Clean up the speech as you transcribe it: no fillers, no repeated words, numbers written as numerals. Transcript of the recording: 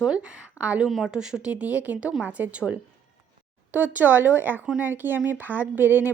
ঝোল, আলু মটরশুঁটি দিয়ে কিন্তু মাছের ঝোল। তো চলো এখন আর কি আমি ভাত বেড়ে নেব।